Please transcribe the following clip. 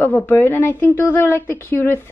Of a bird, and I think those are like the cutest.